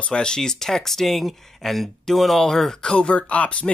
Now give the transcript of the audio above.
So as she's texting and doing all her covert ops